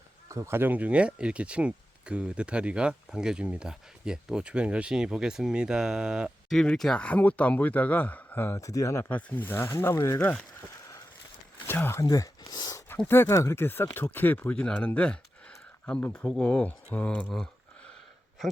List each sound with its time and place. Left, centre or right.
0.3 s speech: right; by 6.3 s centre
6.5 s speech: centre; by 8.6 s left
8.6 s speech: left
9.0 s speech: left
11.6 s speech: left
11.9 s speech: left
12.4 s a sound: left
13.1 s speech: left
17.2 s a sound: centre